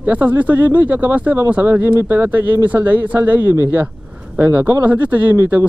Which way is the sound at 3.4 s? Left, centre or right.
Left.